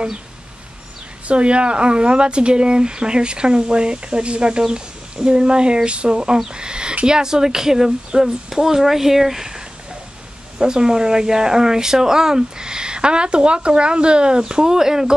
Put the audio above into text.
So yeah, I'm about to get in. My hair's kind of wet because I just got done doing my hair. So yeah, so the pool is right here. Got some water like that. Alright, so I'm gonna have to walk around the pool and go.